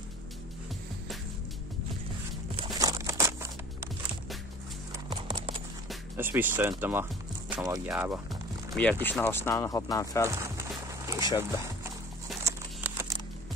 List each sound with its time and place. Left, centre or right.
2.5 s crumpling: centre
4.9 s clip-clop: centre
5.9 s speech: centre
10.4 s music: centre
11.3 s a sound: centre